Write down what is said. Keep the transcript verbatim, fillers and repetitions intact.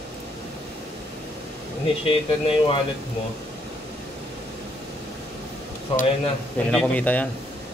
Initiated na yung wallet mo. So, ayan na. Pwede na kumita yan.